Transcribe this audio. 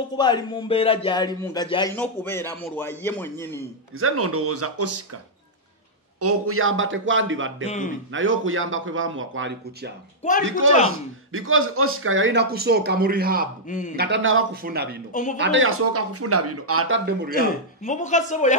Okuba ali mu mbeera gy'alimu nga gy'alina okubeeramu lwa ye mwennyini. Nze nno ndowooza Oscar okuyamba tekwandibadde kubi, naye okuyamba kwe baamuwa kwali kukyamu. Kwali kukyamu. Because Oscar yalina kusooka mu rehab nga tannaba kufuna bino. Ate yasooka kufuna bino atadde mu rehab. Muvubuka ssebo.